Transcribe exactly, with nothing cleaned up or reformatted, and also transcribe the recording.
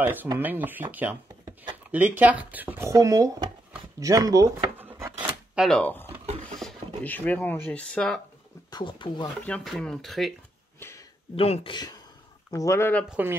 Elles sont magnifiques. Les cartes promo Jumbo. Alors, je vais ranger ça pour pouvoir bien te les montrer. Donc, voilà la première.